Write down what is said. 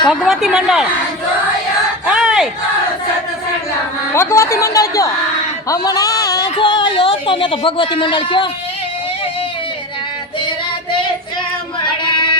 ભગવતી મંડળ, એય! ભગવતી મંડળ કયો? હમણાં જોયો તો મેં તો ભગવતી મંડળ કયો. રાધે રાધે શ્યામળા.